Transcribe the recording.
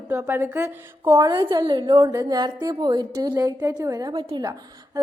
അപ്പം എനിക്ക് കോളേജെല്ലാം ഉള്ളതുകൊണ്ട് നേരത്തെ പോയിട്ട് ലേറ്റായിട്ട് വരാൻ പറ്റില്ല.